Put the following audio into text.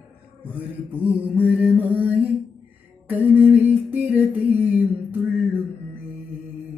ഒരു പൂമരമായി കനവിൽ തിരതെയ്യും തുള്ളുന്നേ.